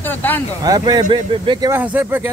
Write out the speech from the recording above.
Trotando. Ah, pues, ve qué vas a hacer, pues, que